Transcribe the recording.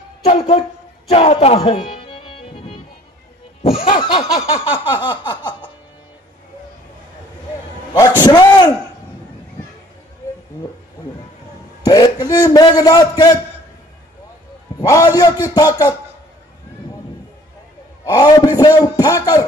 चलकर जाता है। लक्ष्मण, देख ली मेघनाथ के वालियों की ताकत। अब इसे उठाकर।